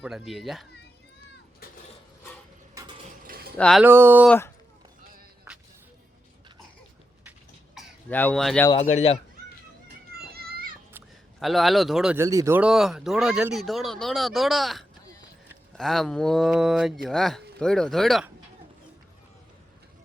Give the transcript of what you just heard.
કપડા દે જા. હાલો, જાઓ, વાં જાઓ, આગળ જાઓ. હાલો હાલો, ધોડો જલ્દી, ધોડો ધોડો જલ્દી, ધોડો ધોડો ધોડો. હા મોજ, હા, ધોડો ધોડો.